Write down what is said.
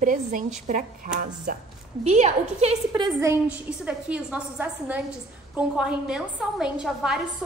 Presente pra casa. Bia, o que que é esse presente? Isso daqui, os nossos assinantes concorrem mensalmente a vários